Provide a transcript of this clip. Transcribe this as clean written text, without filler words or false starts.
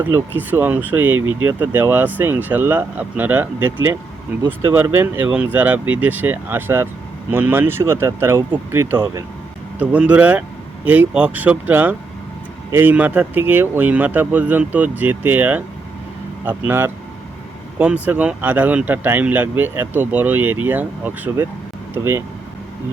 থাকলেও কিছু অংশ এই ভিডিওতে দেওয়া আছে, ইনশাল্লাহ আপনারা দেখলে বুঝতে পারবেন এবং যারা বিদেশে আসার মন মানসিকতা তারা উপকৃত হবেন। তো বন্ধুরা, এই ওয়ার্কশপটা এই মাথা থেকে ওই মাথা পর্যন্ত যেতে আপনার কমসে কম আধা ঘন্টা টাইম লাগবে, এত বড় এরিয়া ওয়ার্কশপের। তবে।